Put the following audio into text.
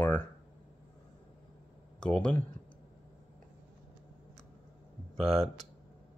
Golden, but